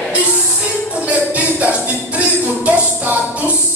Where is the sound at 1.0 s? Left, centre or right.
Right.